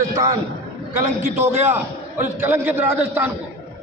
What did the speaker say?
राजस्थान कलंकित हो गया और इस कलंकित राजस्थान को।